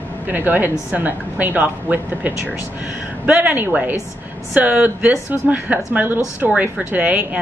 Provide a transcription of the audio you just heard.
I'm gonna go ahead and send that complaint off with the pictures. But anyways, so this was that's my little story for today.